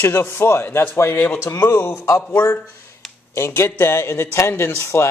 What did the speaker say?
To the foot. And that's why you're able to move upward and get that, and the tendons flex.